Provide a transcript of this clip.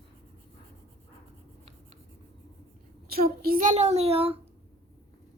Çok güzel oluyor.